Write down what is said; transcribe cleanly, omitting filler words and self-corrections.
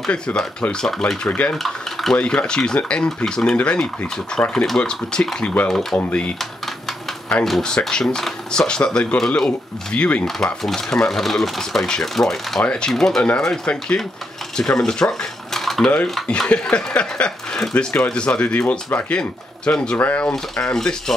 I'll go through that close up later again, where you can actually use an end piece on the end of any piece of track, and it works particularly well on the angled sections, such that they've got a little viewing platform to come out and have a little look at the spaceship. Right, I actually want a nano, thank you, to come in the truck. No, this guy decided he wants back in. Turns around, and this time